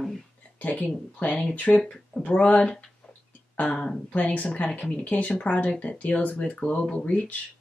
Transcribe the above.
Planning a trip abroad, planning some kind of communication project that deals with global reach.